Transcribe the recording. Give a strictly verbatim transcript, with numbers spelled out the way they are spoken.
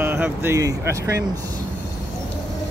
Uh, have the ice creams.